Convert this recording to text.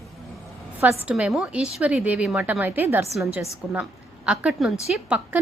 First మేము ఈశ్వరీదేవి మఠం అయితే దర్శనం చేసుకున్నాం. అక్కడి నుంచి పక్కనే